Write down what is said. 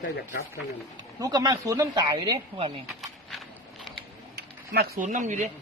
แต่อยากกลับกันนั่น หนูก็มักศูนย์น้ำตาอยู่เด้วันนี้ มักศูนย์น้ำอยู่เด้